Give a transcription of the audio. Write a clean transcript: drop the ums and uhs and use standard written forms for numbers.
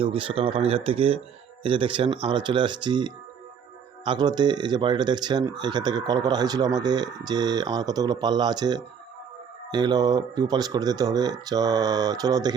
Vishwakarma furniture থেকে। এই যে দেখছেন, আমরা চলে আসছি আগ্রতে। এই যে বাড়িটা দেখছেন, এখান থেকে কল করা হয়েছিল আমাকে যে আমার কতগুলো পাল্লা আছে, এগুলো পিউ পালিশ করে দিতে হবে। চলো দেখি।